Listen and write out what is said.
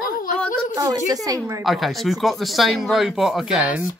Oh, it's the same robot. Okay, so we've got the same robot again.